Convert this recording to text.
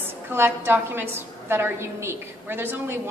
Collect documents that are unique, where there's only